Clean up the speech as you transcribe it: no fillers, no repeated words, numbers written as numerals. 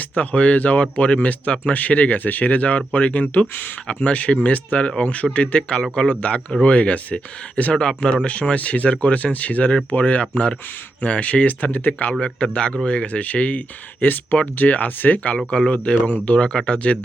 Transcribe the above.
মেস্তা হয়ে যাওয়ার পরে মেস্তা আপনার সেরে গেছে, সেরে যাওয়ার পরে কিন্তু আপনার সেই মেস্তার অংশটিতে কালো কালো দাগ রয়ে গেছে। এছাড়াও আপনার অনেক সময় সিজার করেছেন, সিজারের পরে আপনার সেই স্থানটিতে কালো একটা দাগ রয়ে গেছে, সেই স্পট যে আছে কালো কালো এবং দোড়া কাটা যে।